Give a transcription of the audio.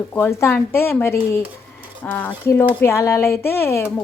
కొలత అంటే మరి కిలో ప్యాలాలు అయితే.